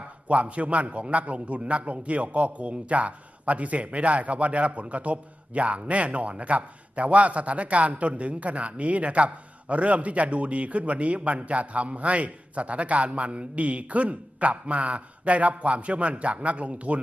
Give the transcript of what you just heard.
ความเชื่อมั่นของนักลงทุนนักท่องเที่ยวก็คงจะปฏิเสธไม่ได้ครับว่าได้รับผลกระทบอย่างแน่นอนนะครับ แต่ว่าสถานการณ์จนถึงขณะนี้นะครับ เริ่มที่จะดูดีขึ้นวันนี้มันจะทำให้สถานการณ์มันดีขึ้นกลับมาได้รับความเชื่อมั่นจากนักลงทุน